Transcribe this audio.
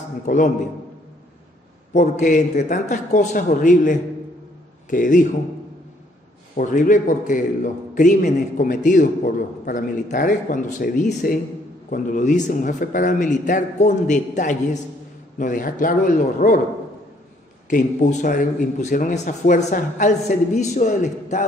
En Colombia. Porque entre tantas cosas horribles que dijo, horrible porque los crímenes cometidos por los paramilitares, cuando lo dice un jefe paramilitar con detalles, nos deja claro el horror que impusieron esas fuerzas al servicio del Estado.